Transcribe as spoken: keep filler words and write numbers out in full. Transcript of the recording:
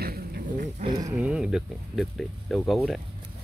Ừ, ừ, ừ, đực, đực đấy, đầu gấu đấy.